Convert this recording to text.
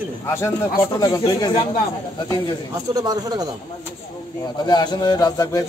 আসেন কত লাগবে? 2 কেজি না 3 কেজি? আজকে 1200 টাকা দাম। তাহলে আসেন ওই রাজ্জাক ভাই।